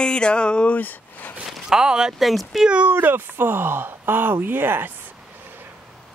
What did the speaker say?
Tomatoes. Oh, that thing's beautiful. Oh, yes.